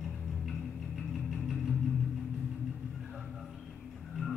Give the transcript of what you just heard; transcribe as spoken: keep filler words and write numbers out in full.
(no speech)